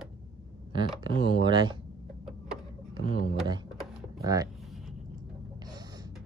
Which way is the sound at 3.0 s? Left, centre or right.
Left.